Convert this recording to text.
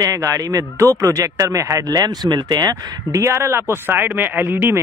हैं गाड़ी में, दो प्रोजेक्टर में हेडलैम्प्स मिलते हैं, DRL आपको साइड में LED में।